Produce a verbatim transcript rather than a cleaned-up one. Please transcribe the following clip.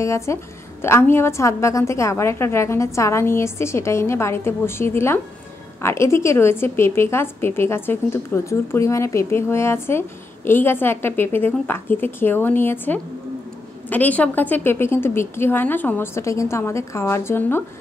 গেছে। তো আমি আবার ছাদ বাগান থেকে আবার একটা ড্রাগনের চারা নিয়ে এসেছি, সেটা এনে বাড়িতে বসিয়ে দিলাম। আর এদিকে রয়েছে পেঁপে গাছ, পেঁপে গাছেও কিন্তু প্রচুর পরিমাণে পেঁপে হয়ে আছে। এই গাছে একটা পেঁপে দেখুন পাখিতে খেয়েও নিয়েছে। আর এইসব গাছে পেঁপে কিন্তু বিক্রি হয় না, সমস্তটাই কিন্তু আমাদের খাওয়ার জন্য।